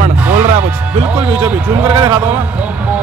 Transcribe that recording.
बोल रहा है कुछ बिल्कुल बीचों बीच, जूम करके दिखाता हूँ मैं।